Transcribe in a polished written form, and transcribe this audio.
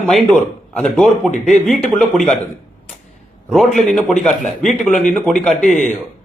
மைன் door, அந்த door பூட்டிட்டு வீட்டுக்குள்ள கொடி காட்டுது. ரோட்ல நின்று கொடி காட்டல, வீட்டுக்குள்ள நின்று கொடி காட்டி.